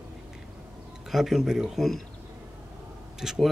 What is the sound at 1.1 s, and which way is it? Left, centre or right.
Speech, centre.